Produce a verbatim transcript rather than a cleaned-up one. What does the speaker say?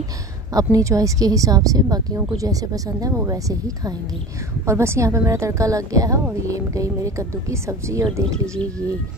अपनी चॉइस के हिसाब से, बाकियों को जैसे पसंद है वो वैसे ही खाएंगे। और बस यहाँ पे मेरा तड़का लग गया है और ये गई मेरे कद्दू की सब्ज़ी। और देख लीजिए ये।